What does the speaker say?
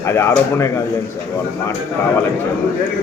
అది ఆరోపణే కాదులేండి సార్, వాళ్ళు మాట కావాలని చెప్పారు.